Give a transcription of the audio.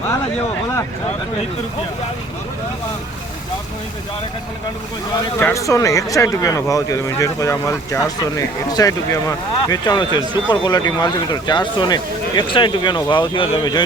461 રૂપિયાનો ભાવ થયો. તમે જોઈ શકો છો, આ માલ 461 રૂપિયામાં વેચાણો છે. સુપર ક્વોલિટી માલ છે મિત્રો. 461 રૂપિયાનો ભાવ થયો. તમે જોઈ.